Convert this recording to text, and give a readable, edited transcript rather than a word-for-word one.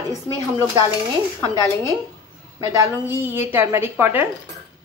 इसमें हम लोग डालेंगे, मैं डालूंगी ये टर्मरिक पाउडर।